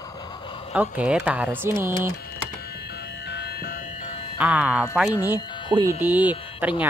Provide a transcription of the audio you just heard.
Oke, taruh sini. Apa ini? Widih, ternyata.